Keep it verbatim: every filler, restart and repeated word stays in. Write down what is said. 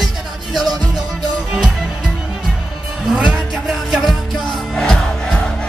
Branca, branca, branca.